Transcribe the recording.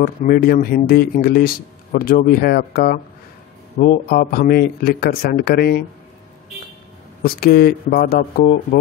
और medium Hindi, English और जो भी है आपका, वो आप हमें लिखकर सेंड करें। उसके बाद आपको।